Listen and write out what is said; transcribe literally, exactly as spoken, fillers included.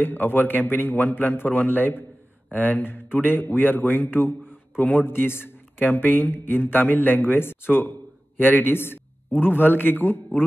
Of our campaigning One Plant for One Life, and today we are going to promote this campaign in Tamil language. So here it is. Uru Valkeku Uru.